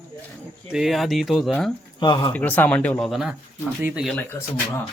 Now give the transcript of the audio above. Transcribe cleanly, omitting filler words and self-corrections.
ते आधी इथं होता. हा हा तिकडं सामान ठेवला होता ना, आता इथं गेलाय का समोर. हा.